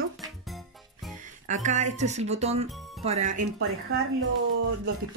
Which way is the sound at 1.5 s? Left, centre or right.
Centre.